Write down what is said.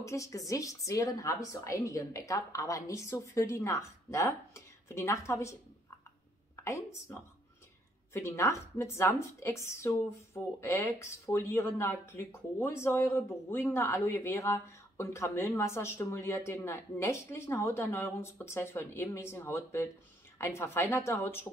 Wirklich Gesichtsserien habe ich so einige im Backup, aber nicht so für die Nacht, ne? Für die Nacht habe ich eins noch. Für die Nacht mit sanft exfolierender Glykolsäure, beruhigender Aloe Vera und Kamillenwasser stimuliert den nächtlichen Hauterneuerungsprozess für ein ebenmäßiges Hautbild, eine verfeinerte Hautstruktur.